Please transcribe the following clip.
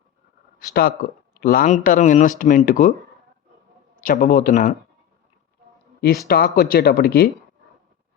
Stock long term ఇన్వెస్ట్మెంట్కు చెప్పబోతున్నాను. ఈ stock వచ్చేటప్పటికి